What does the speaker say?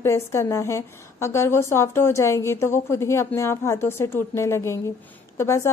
Press करना है। अगर वो सॉफ्ट हो जाएगी तो वो खुद ही अपने आप हाथों से टूटने लगेंगी। तो बस।